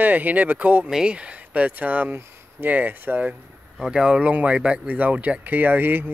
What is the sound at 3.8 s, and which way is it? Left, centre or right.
Speech, centre.